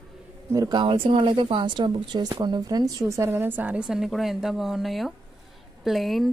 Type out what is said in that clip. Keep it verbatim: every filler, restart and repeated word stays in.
మీరు కావాల్సిన వాళ్ళైతే ఫాస్ట్గా బుక్ చేసుకోండి ఫ్రెండ్స్. చూసారు కదా శారీస్ అన్నీ కూడా ఎంత బాగున్నాయో. ప్లెయిన్.